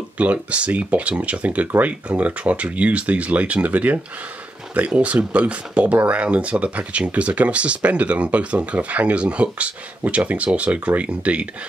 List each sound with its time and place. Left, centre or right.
0.2 s speech: right